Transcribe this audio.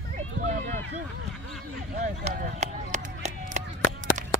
Come on, girl, shoot. Nice, girl.